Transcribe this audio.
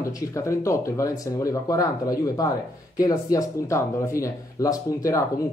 Circa 38, il Valencia ne voleva 40, la Juve pare che la stia spuntando, alla fine la spunterà comunque.